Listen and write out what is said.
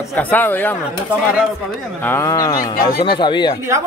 Casado, digamos. Eso está más raro todavía, ¿no? Ah, eso no sabía.